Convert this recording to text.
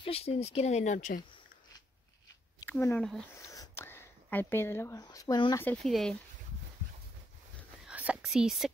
Flash ni siquiera es de noche. Bueno, no sé. Al pedo lo vemos. Bueno, una selfie de sexy, sexy.